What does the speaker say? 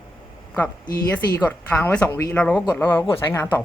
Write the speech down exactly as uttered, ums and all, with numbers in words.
กับ ESC กดค้างไว้ สอง วิแล้วเราก็กดแล้วเราก็กดใช้งานต่อ